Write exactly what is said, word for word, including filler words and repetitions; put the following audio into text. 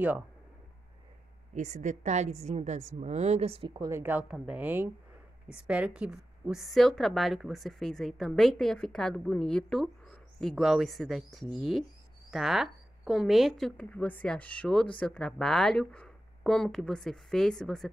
Ó, esse detalhezinho das mangas ficou legal também. Espero que o seu trabalho que você fez aí também tenha ficado bonito, igual esse daqui, tá? Comente o que você achou do seu trabalho, como que você fez, se você